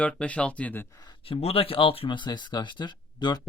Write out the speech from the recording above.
4, 5, 6, 7. Şimdi buradaki alt küme sayısı kaçtır? 4,